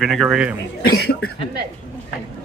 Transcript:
Vinegary and